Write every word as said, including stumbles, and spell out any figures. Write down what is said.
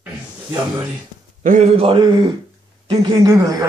Yeah, I'm ready. Hey everybody! King King.